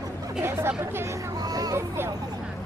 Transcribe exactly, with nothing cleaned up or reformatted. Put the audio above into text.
É só porque ele não obedeceu.